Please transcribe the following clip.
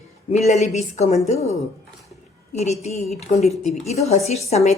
ಮಿಲ್ಲಲ್ಲಿ ಬೀಸ್ಕೊಂಬಂದು ಈ ರೀತಿ ಇಟ್ಕೊಂಡಿರ್ತೀವಿ. ಇದು ಹಸಿರು ಸಮೇತ.